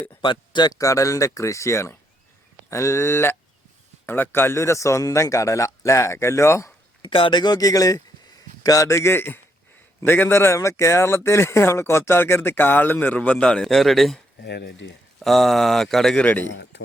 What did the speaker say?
പച്ചക്കടലിന്റെ കൃഷിയാണ്. നല്ല നമ്മളെ കല്ലൂരെ സ്വന്തം കടല അല്ലേ കല്ലോ? കടുക് നോക്കിക്കള്, കടുക്. ഇതൊക്കെ എന്താ പറയാ, നമ്മളെ കേരളത്തിൽ നമ്മളെ കുറച്ചാൾക്കാർക്ക് കാള് നിർബന്ധമാണ്. റെഡി? ആ, കടുക് റെഡി.